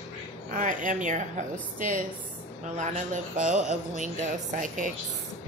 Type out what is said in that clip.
I am your hostess, Milana Laveau of Wingo Psychics.